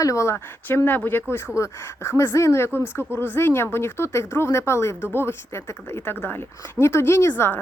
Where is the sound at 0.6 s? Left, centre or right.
Left.